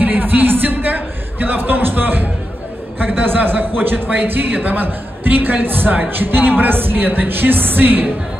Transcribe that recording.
Фистинга. Дело в том, что когда Заза хочет войти, я там три кольца, четыре браслета, часы.